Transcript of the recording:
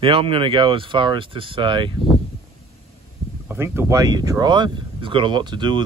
Now I'm going to go as far as to say, I think the way you drive has got a lot to do with